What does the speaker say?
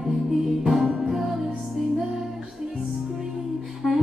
The colors they merge, they scream.